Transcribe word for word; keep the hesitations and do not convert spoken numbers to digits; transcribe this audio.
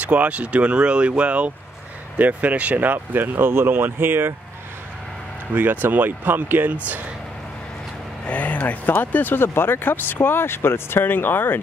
Squash is doing really well. They're finishing up. We got another little one here. We got some white pumpkins. And I thought this was a buttercup squash, but it's turning orange.